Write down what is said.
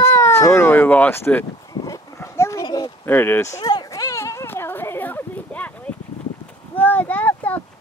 Totally lost it. There it is. Whoa, that's a